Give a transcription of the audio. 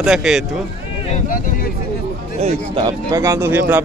É quieto, viu? Eita, pegar no rio pra.